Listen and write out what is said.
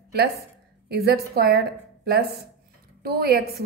Plus z squared plus 2xy.